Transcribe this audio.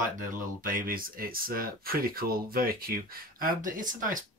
Like the little babies. It's pretty cool, very cute, and it's a nice